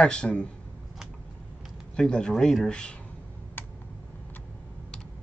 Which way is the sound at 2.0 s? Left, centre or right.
Centre.